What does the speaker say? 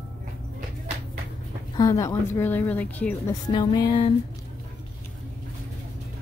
Oh, that one's really, really cute. The snowman.